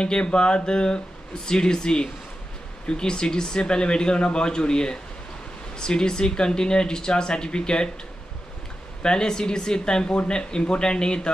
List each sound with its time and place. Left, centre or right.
0.0 s speech: left
9.0 s speech: centre